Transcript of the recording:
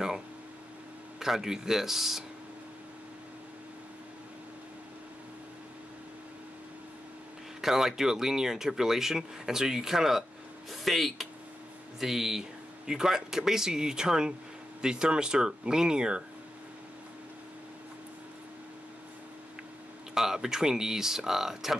Kind of do this. Kind of like do a linear interpolation, and so you kind of fake the, you got basically you turn the thermistor linear between these